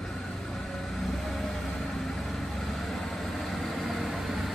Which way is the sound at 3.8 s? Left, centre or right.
Centre.